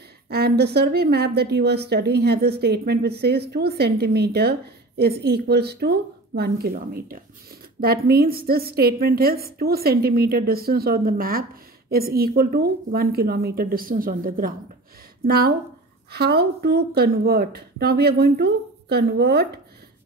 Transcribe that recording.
And the survey map that you are studying has a statement which says 2 centimeter is equals to 1 kilometer. That means this statement is 2 centimeter distance on the map is equal to 1 kilometer distance on the ground. Now, how to convert? Now we are going to convert.